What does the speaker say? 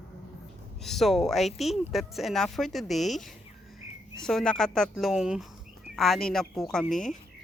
So, I think that's enough for today. So, nakatatlong ani na po kami.